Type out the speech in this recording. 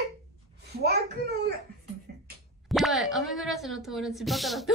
枠の上。すいません。やばい、アメフラシの友達バカだって。